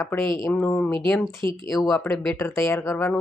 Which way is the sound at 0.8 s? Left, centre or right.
Centre.